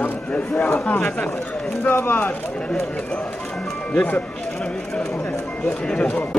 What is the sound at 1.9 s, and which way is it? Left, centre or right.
Speech, left.